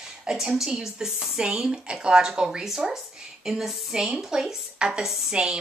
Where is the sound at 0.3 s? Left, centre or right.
Centre.